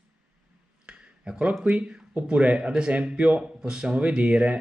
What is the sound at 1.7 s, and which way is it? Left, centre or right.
Speech, right.